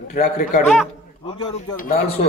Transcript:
Track recording and also.